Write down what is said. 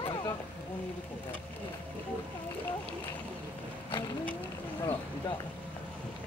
ここにいるここ。ほら、いた。